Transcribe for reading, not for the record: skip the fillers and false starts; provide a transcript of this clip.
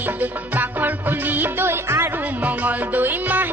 বাঘৰ কলি দৈ আৰু মঙলদৈ।